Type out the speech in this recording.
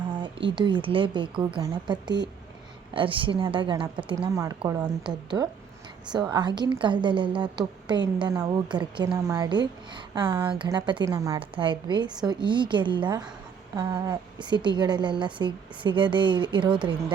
ಇದು ಇರಲೇಬೇಕು ಗಣಪತಿ, ಅರಿಶಿಣದ ಗಣಪತಿನ ಮಾಡ್ಕೊಳ್ಳೋ ಅಂಥದ್ದು. ಸೊ ಆಗಿನ ಕಾಲದಲ್ಲೆಲ್ಲ ತೊಪ್ಪೆಯಿಂದ ನಾವು ಗರಿಕೆನ ಮಾಡಿ ಗಣಪತಿನ ಮಾಡ್ತಾಯಿದ್ವಿ. ಸೊ ಈಗೆಲ್ಲ ಸಿಟಿಗಳಲ್ಲೆಲ್ಲ ಸಿಗದೇ ಇರೋದರಿಂದ.